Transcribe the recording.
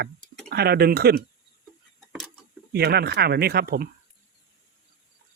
ให้เราดึงขึ้น เอียงด้านข้างแบบนี้ครับผม